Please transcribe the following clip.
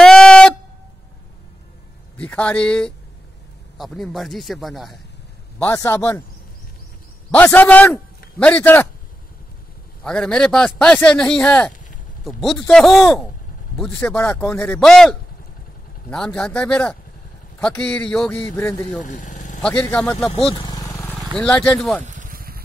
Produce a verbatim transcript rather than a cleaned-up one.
भिखारी अपनी मर्जी से बना है। बादशाह बन, बादशाह बन मेरी तरह। अगर मेरे पास पैसे नहीं है तो बुद्ध तो हूं, बुद्ध से बड़ा कौन है रे बोल। नाम जानता है मेरा? फकीर योगी वीरेंद्र योगी। फकीर का मतलब बुद्ध, इनलाइटेंड वन।